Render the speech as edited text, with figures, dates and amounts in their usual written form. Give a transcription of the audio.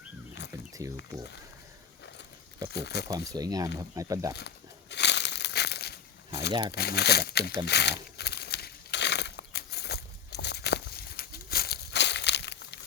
เป็นทิวปลูก ก็ปลูกเพื่อความสวยงามครับไม้ประดับ หายากครับไม้ประดับต้นกันผา